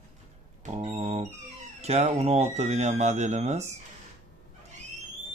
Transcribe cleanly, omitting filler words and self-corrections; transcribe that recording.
Hop, K16 degan modelimiz.